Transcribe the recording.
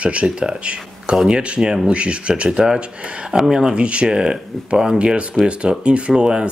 Przeczytać. Koniecznie musisz przeczytać, a mianowicie po angielsku jest to Influence.